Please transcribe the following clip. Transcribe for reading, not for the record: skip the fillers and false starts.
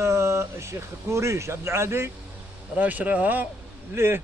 الشيخ كوريش عبد العالي راه شراها ليه.